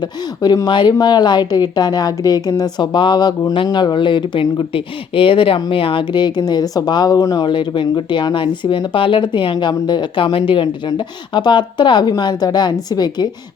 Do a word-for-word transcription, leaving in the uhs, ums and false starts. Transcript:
ഒരു മരുമകളായിട്ട് കിട്ടാൻ ആഗ്രഹിക്കുന്ന സ്വഭാവ ഗുണങ്ങളുള്ള ഒരു പെൺകുട്ടി, ഏതൊരമ്മയും ആഗ്രഹിക്കുന്ന ഒരു സ്വഭാവ ഗുണമുള്ള ഒരു പെൺകുട്ടിയാണ് അൻസിബ എന്ന് പലയിടത്തും ഞാൻ കമൻറ്റ് കമൻറ്റ് കണ്ടിട്ടുണ്ട്. അപ്പോൾ അത്ര അഭിമാനത്തോടെ അൻസിബയ്ക്ക്.